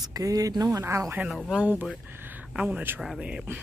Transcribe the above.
Good. Knowing I don't have no room, but I want to try that.